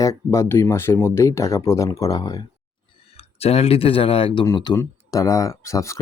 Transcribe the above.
1 বা 2 মাসের মধ্যেই টাকা প্রদান করা হয়। চ্যানেলটিতে যারা একদম নতুন, তারা সাবস্ক্রাইব।